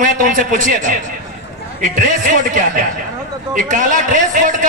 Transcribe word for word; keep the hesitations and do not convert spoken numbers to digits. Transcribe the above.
है तो उनसे पूछिएगा ये ड्रेस कोड क्या है, ये काला ड्रेस कोड का।